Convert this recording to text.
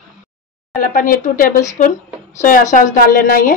काला paneer 2 tablespoon soya sauce डाल लेना है।